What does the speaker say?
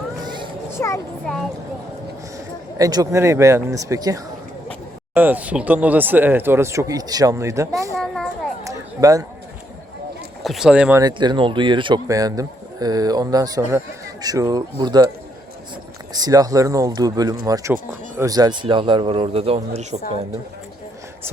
Çok güzeldi. En çok nereyi beğendiniz peki? Evet, Sultanın Odası, evet, orası çok ihtişamlıydı. Ben ona Ben kutsal emanetlerin olduğu yeri çok beğendim. Ondan sonra şu burada silahların olduğu bölüm var. Çok özel silahlar var orada da. Onları çok beğendim.